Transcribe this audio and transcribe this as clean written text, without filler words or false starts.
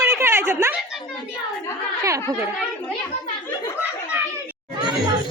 खेळायच्यात ना? खेळा फुगड्या.